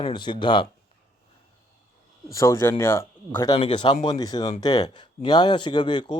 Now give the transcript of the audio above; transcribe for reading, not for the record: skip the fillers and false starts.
ನಡೆಸಿದ್ದ. ಸೌಜನ್ಯ ಘಟನೆಗೆ ಸಂಬಂಧಿಸಿದಂತೆ ನ್ಯಾಯ ಸಿಗಬೇಕು.